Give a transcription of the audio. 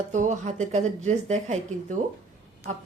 তো হাতের কাছে ড্রেস দেখাই, কিন্তু।